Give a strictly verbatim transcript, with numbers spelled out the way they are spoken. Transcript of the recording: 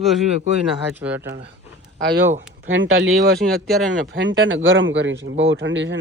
સિવાય કોઈ ના હાચવે અટાણે. આ જો ફેન્ટા લેવા છે અત્યારે ને ફેન્ટાને ગરમ કરી છે, બહુ ઠંડી છે.